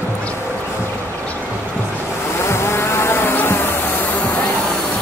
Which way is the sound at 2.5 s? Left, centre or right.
Left.